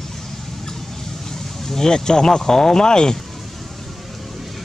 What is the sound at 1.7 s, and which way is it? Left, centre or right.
Speech, centre.